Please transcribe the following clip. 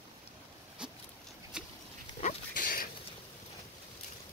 Hop.